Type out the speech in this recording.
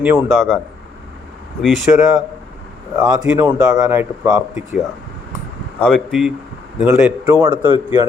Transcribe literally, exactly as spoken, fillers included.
ഉണ്ടാകാൻ, ഒരു ഈശ്വര ആധീനം ഉണ്ടാകാനായിട്ട് പ്രാർത്ഥിക്കുക. ആ വ്യക്തി നിങ്ങളുടെ ഏറ്റവും അടുത്ത വ്യക്തിയാണ്.